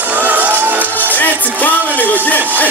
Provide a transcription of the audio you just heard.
Έτσι, πάμε λίγο και.